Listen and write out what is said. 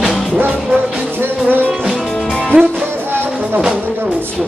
Run, run, you can't run. You can't hide from the Holy Ghost.